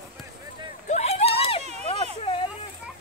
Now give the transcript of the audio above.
Go, Aiden!